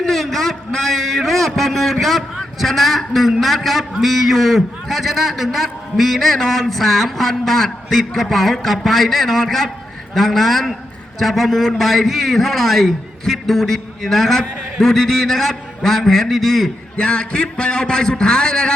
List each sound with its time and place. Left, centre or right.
0.0 s a man's voice: centre
17.0 s a man's voice: centre